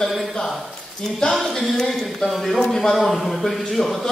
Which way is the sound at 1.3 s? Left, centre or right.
Centre.